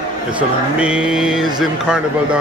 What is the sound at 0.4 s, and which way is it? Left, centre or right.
A man's voice, centre.